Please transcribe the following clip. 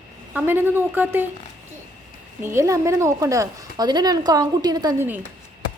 അമ്മേനൊന്ന് നോക്കാത്തേ? നീയല്ലേ അമ്മേനെ നോക്കണ്ട, അതിനല്ലേ എനിക്ക് ആൺകുട്ടീനെ തന്നിനെ.